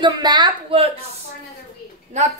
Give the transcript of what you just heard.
The map looks not